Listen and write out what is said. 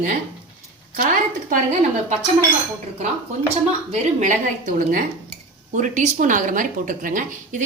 காரத்துக்கு பாருங்கள், நம்ம பச்சை மிளகாய் போட்டிருக்கிறோம். கொஞ்சமாக வெறும் மிளகாய் தூளுங்க, 1 டீஸ்பூன் ஆகிற மாதிரி போட்டிருக்கிறேங்க. இது.